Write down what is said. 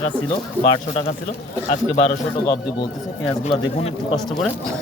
ছিল, 1200 টাকা ছিল, আজকে 1200 টাকা অবধি বলতেছে। পেঁয়াজগুলো দেখুন একটু কষ্ট করে।